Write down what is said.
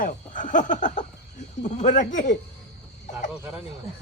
બરાબર. કાકો ખરા નહીં.